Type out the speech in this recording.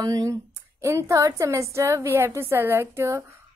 In third semester we have to select.